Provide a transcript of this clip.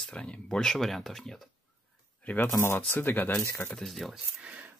Стороне. Больше вариантов нет. Ребята молодцы, догадались, как это сделать.